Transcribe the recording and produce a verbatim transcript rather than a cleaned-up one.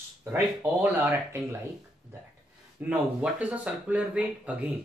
Right? All are acting like that. Now what is the circular weight? Again,